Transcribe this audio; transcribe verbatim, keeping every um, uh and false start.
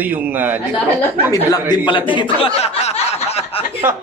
Yung uh, libro. May vlog din pala dito.